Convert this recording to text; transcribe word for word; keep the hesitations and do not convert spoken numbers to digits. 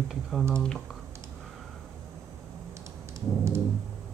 Tiga enam.